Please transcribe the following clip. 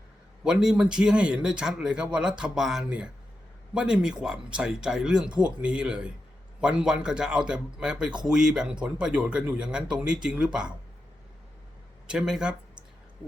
วันนี้มันชี้ให้เห็นได้ชัดเลยครับว่ารัฐบาลเนี่ย ไม่ได้มีความใส่ใจเรื่องพวกนี้เลย วันๆก็จะเอาแต่แม้ไปคุยแบ่งผลประโยชน์กันอยู่อย่างนั้นตรงนี้จริงหรือเปล่า ใช่ไหมครับ